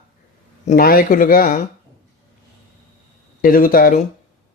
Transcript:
నాయకులుగా ఎదుగుతారు.